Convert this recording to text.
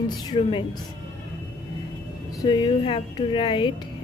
Instruments. So you have to write.